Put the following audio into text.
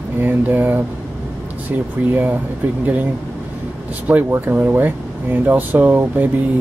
And see if we can get any display working right away, and also maybe